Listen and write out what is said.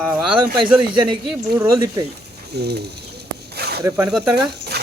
వాళ్ళ పైసలు ఇచ్చనీకి 3 రోజులు తిప్పాయి. రేపు పనికి వస్తారుగా.